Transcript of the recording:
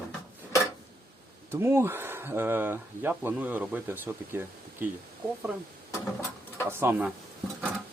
Тому я планую робити все-таки такі кофри, а саме.